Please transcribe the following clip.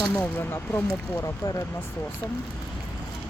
Встановлена промопора перед насосом.